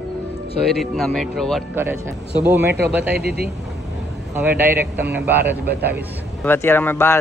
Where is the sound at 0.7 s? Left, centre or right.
Centre.